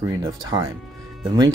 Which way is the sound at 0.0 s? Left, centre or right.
Centre.